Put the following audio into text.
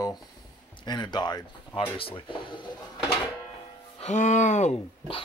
And it died, obviously. Oh.